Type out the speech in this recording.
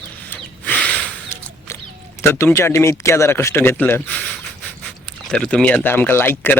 तर तुमच्यासाठी मी इतक्या जरा कष्ट घेतलं, तर तुम्ही आता आमका लाईक करा.